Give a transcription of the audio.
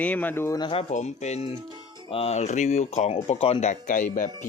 นี้มาดูนะครับผมเป็น รีวิวของอุปกรณ์ดักไก่แบบ